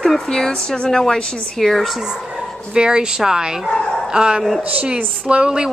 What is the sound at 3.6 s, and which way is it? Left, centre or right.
Speech, centre.